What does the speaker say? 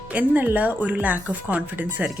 എന്നുള്ള ഒരു lack of confidence ആയിരിക്കും.